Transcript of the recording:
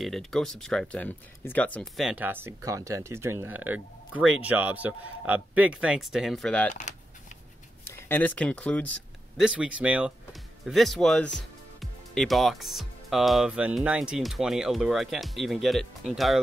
Go subscribe to him. He's got some fantastic content. He's doing a great job. So big thanks to him for that. And this concludes this week's mail. This was a box of a 1920 Allure. I can't even get it entirely.